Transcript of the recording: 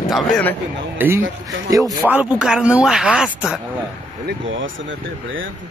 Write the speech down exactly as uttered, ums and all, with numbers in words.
Tá vendo, né? Não, eu falo pro cara, não arrasta. Olha lá, ele gosta, né? Febrento.